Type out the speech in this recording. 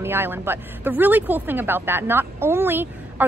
The island. But the really cool thing about that, not only are